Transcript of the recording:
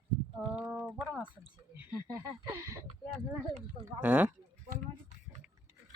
ও, বড় মাছ আছে। হ্যাঁ।